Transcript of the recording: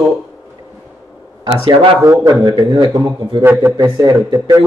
Hacia abajo, bueno, dependiendo de cómo configure TP0 y TP1.